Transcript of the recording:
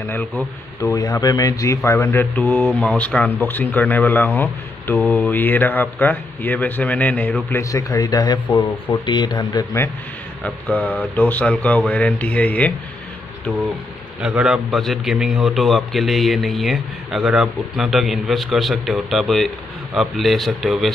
Channel को। तो यहाँ पे मैं G502 mouse का अनबॉक्सिंग करने वाला हूँ। तो ये रहा आपका, ये वैसे मैंने नेहरू प्लेस से ख़रीदा है 4800 में। आपका 2 साल का वारंटी है ये। तो अगर आप बजट गेमिंग हो तो आपके लिए ये नहीं है, अगर आप उतना तक इन्वेस्ट कर सकते हो तब आप ले सकते हो।